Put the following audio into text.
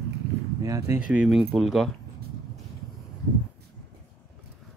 May natin yung swimming pool ko.